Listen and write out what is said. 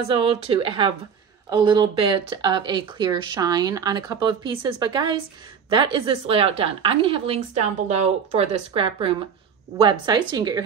To have a little bit of a clear shine on a couple of pieces. But guys, that is this layout done. I'm gonna have links down below for the Scrap Room website so you can get your